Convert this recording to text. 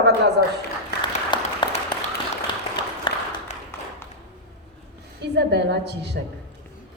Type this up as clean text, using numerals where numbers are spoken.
Dla Zosi. Izabela Ciszek.